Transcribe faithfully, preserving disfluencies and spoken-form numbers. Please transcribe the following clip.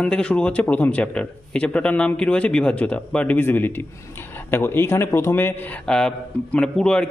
থেকে শুরু হচ্ছে প্রথম চ্যাপ্টার। এই চ্যাপ্টারটার নাম কি রয়েছে? বিভাজ্যতা বা ডিভিজিবিলিটি। দেখো, এইখানে প্রথমে মানে পুরো আর।